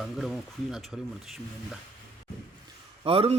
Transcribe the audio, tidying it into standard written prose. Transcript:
안 그러면 구이나 조림으로 드시면 됩니다.